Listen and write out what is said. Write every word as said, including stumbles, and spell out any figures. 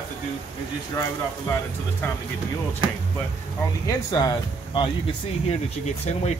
To do is just drive it off the lot until it's time to get the oil change. But on the inside, uh, you can see here that you get ten-way.